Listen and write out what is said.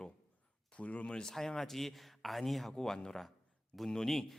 부름을 사양하지 아니하고 왔노라. 묻노니.